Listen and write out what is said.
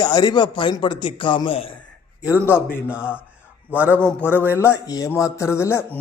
அறிவை பயன்படுத்திக்காம இருந்தோம் அப்படின்னா வரவும் புறவையெல்லாம் ஏமாத்துறதுல.